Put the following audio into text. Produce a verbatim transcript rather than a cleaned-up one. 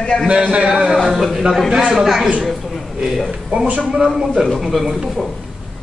Ναι, ναι, ναι. Να το κλείσω, να το κλείσω. Ε, όμως έχουμε ένα άλλο μοντέλο, έχουμε το δημοτικό φόρο.